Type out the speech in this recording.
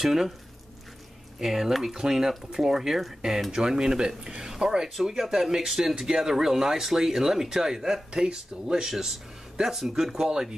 Tuna. And let me clean up the floor here and join me in a bit. Alright, so we got that mixed in together real nicely, and let me tell you, that tastes delicious. That's some good quality.